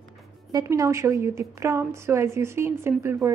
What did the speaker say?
Let me now show you the prompt. So as you see, in simple words,